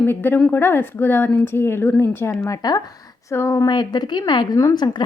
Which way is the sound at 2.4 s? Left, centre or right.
Left.